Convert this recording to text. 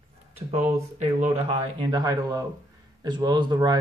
to both a low to high and a high to low, as well as the rise.